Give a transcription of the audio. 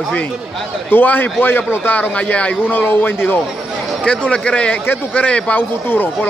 Fin. Tú y Puello explotaron allá, algunos de los U22. ¿Qué tú le crees? ¿Qué tú crees para un futuro? Por